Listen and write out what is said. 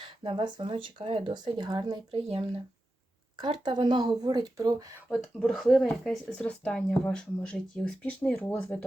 На вас воно чекає досить гарне і приємне. Карта, вона говорить про от бурхливе якесь зростання в вашому житті, успішний розвиток.